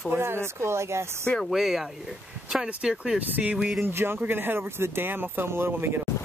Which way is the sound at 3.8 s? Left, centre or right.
Right.